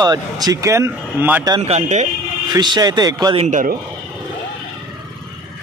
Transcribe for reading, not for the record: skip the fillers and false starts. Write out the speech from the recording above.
Chicken mutton కంటే fish అయితే ఎక్కువ తింటారు.